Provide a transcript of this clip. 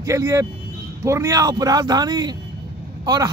के लिए पूर्णिया उपराजधानी और।